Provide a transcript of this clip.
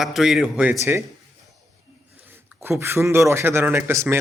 মাত্রই হয়েছে, খুব সুন্দর অসাধারণ একটা স্মেল।